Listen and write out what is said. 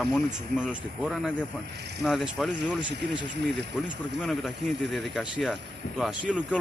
Παραμονή τους εδώ στη χώρα, να διασφαλίζονται όλες εκείνες, ας πούμε, οι διευκολύνσεις προκειμένου να επιταχύνεται η διαδικασία του ασύλου. Και